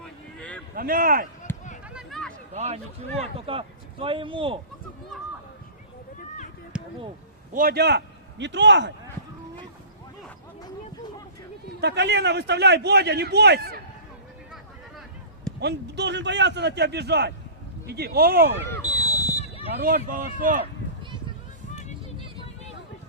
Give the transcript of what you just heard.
На мяч! Да, ничего, только своему. Бодя, не трогай! Да колено выставляй, Бодя, не бойся! Он должен бояться на тебя бежать. Иди. О! Хорош, Балашов.